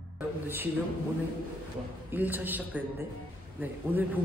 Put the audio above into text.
여러분들 지금 오늘 2일차 시작되는데, 네, 오늘.